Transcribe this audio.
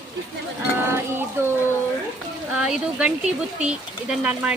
ಇದು ಗಂಟಿ ಬುತ್ತಿ, ಇದನ್ನು ನಾನು.